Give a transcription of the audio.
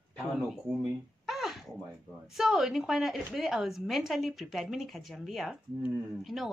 5, 10. Oh my God. So nilikuwa na, I was mentally prepared. Mi nikajiambia, you know.